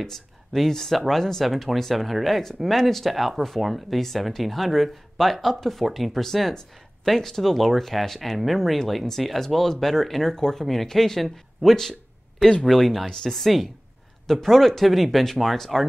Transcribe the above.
The Ryzen 7 2700X managed to outperform the 1700 by up to 14% thanks to the lower cache and memory latency as well as better intercore communication, which is really nice to see. The productivity benchmarks are